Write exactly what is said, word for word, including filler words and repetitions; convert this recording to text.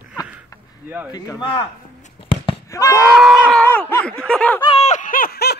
Ya ves. ¡Irma! ¡Oh!